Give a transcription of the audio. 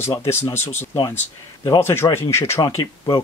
Like this and those sorts of lines. The voltage rating you should try and keep well